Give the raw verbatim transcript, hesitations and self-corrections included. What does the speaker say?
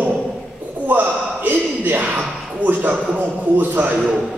ここは円で発行したこの交際を。